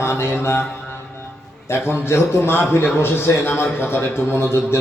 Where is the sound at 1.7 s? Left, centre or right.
Left.